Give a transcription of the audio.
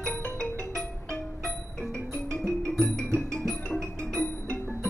(no speech)